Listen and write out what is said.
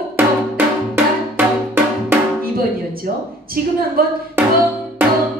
똥, 땅, 땅, 똥 2번이었죠. 지금 한 건 똥, 똥.